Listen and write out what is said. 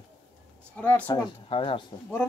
850। 850।